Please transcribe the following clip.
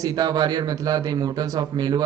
Sita warrior Mithila the immortals of Meluha.